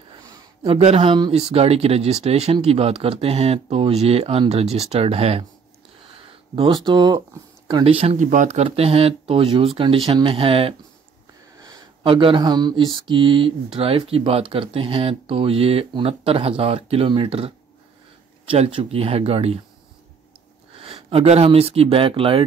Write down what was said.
अगर हम इस गाड़ी की रजिस्ट्रेशन की बात करते हैं तो ये अनरजिस्टर्ड है। दोस्तों, कंडीशन की बात करते हैं तो यूज़ कंडीशन में है। अगर हम इसकी ड्राइव की बात करते हैं तो ये 69,000 किलोमीटर चल चुकी है गाड़ी। अगर हम इसकी बैक लाइट।